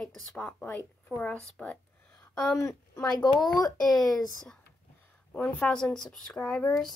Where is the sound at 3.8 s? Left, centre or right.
Centre.